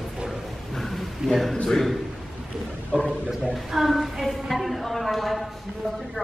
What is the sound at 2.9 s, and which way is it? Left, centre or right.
Speech, centre.